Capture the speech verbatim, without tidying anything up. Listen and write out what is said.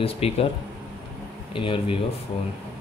Speaker in your Vivo phone.